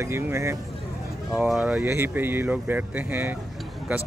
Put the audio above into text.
लगे हुए हैं और यहीं पे ये लोग बैठते हैं।